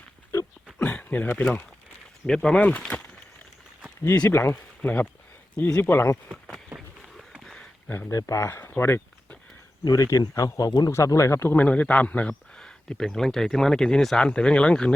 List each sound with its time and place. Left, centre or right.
0.8 s a sound: centre
2.2 s speech: centre
4.3 s speech: left
7.4 s a sound: centre
7.9 s speech: left
8.1 s speech: left
9.8 s speech: left
10.7 s speech: left
10.9 s speech: left; by 14.9 s centre